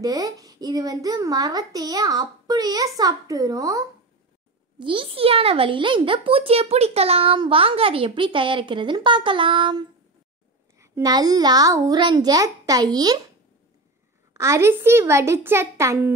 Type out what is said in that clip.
இது வந்து மரத்தையே அப்படியே சாப்பிட்டுரும். ஈஸியான வழியில் இந்த பூச்சியை பிடிக்கலாம். வாங்க அதை எப்படி தயாரிக்கிறதுன்னு பார்க்கலாம். நல்லா உறைஞ்ச தயிர், அரிசி வடித்த தண்ணி.